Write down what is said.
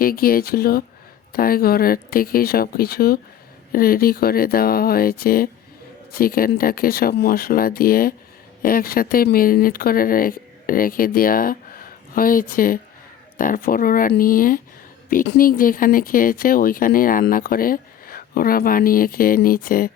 গিয়েছিল, তাই ঘরের থেকেই সব কিছু রেডি করে দেওয়া হয়েছে। চিকেনটাকে সব মশলা দিয়ে একসাথে ম্যারিনেট করে রেখে দেওয়া হয়েছে। তারপর ওরা নিয়ে পিকনিক যেখানে খেয়েছে ওইখানেই রান্না করে ওরা বানিয়ে খেয়ে নিচ্ছে।